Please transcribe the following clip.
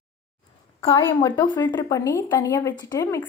காயை மட்டும் ஃபில்ட்ரு பண்ணி தனியாக வச்சுட்டு.